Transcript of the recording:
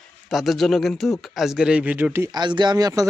তাদের জন্য কিন্তু আজকের এই ভিডিওটি। আজকে আমি আপনাদের